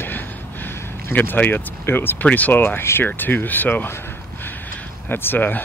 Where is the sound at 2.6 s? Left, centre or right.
Left.